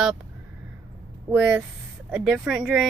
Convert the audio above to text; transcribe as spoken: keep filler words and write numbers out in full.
Up with a different drink.